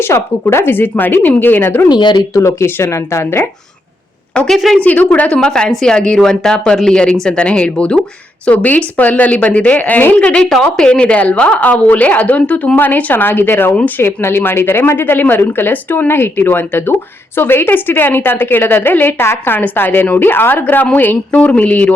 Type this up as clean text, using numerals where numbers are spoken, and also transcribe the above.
ಶಾಪ್ಗೂ ಕೂಡ ವಿಸಿಟ್ ಮಾಡಿ, ನಿಮ್ಗೆ ಏನಾದ್ರೂ ನಿಯರ್ ಇತ್ತು ಲೊಕೇಶನ್ ಅಂತ ಅಂದ್ರೆ. ಓಕೆ ಫ್ರೆಂಡ್ಸ್, ಇದು ಕೂಡ ತುಂಬಾ ಫ್ಯಾನ್ಸಿ ಆಗಿರುವಂತ ಪರ್ಲ್ ಇಯರಿಂಗ್ಸ್ ಅಂತಾನೆ ಹೇಳ್ಬೋದು. So beads pearl ಅಲ್ಲಿ ಬಂದಿದೆ. ಮೇಲ್ಗಡೆ ಟಾಪ್ ಏನಿದೆ ಅಲ್ವಾ, ಆ ಓಲೆ, ಅದಂತೂ ತುಂಬಾನೇ ಚೆನ್ನಾಗಿದೆ. ರೌಂಡ್ ಶೇಪ್ ನಲ್ಲಿ ಮಾಡಿದ್ದಾರೆ. ಮಧ್ಯದಲ್ಲಿ maroon colour stone ನ ಇಟ್ಟಿರುವಂತದ್ದು. ಸೊ ವೇಟ್ ಎಷ್ಟಿದೆ ಅನಿತಾ ಅಂತ ಕೇಳೋದಾದ್ರೆ, ಇಲ್ಲಿ ಟ್ಯಾಗ್ ಕಾಣಿಸ್ತಾ ಇದೆ ನೋಡಿ, 6 ಗ್ರಾಮು 800 ಮಿಲಿ.